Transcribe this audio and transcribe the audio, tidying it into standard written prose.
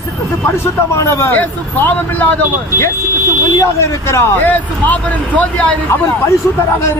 கிறிஸ்து பரிசுத்தமானவர். இயேசு பாவமில்லாதவர். இயேசு கிறிஸ்து ஒளியாக இருக்கிறார். இயேசு மாபெரும் ஜோதியாய் அவர் இருக்கிறார். பரிசுத்தராக.